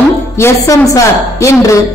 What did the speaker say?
SMSR என்று.